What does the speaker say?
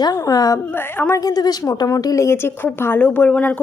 আমার কিন্তু বেশ মোটামুটি লেগেছে, খুব ভালো বলবো না আর খুব।